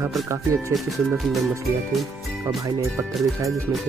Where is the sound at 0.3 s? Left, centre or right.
Right.